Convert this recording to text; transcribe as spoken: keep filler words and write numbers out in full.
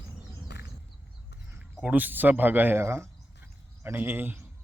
कुडूसचा भाग आहे हा आणि.